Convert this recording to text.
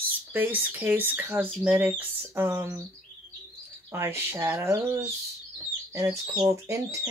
Space Case Cosmetics eyeshadows, and it's called